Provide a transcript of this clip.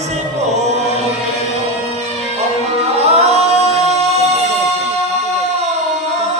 అమ్మా.